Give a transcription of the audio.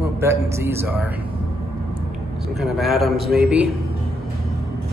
What buttons these are. Some kind of atoms, maybe.